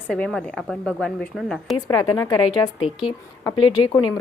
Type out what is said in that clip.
सेवेमध्ये आपण भगवान विष्णूंना हीच प्रार्थना करायची असते की आपले जे कोणी.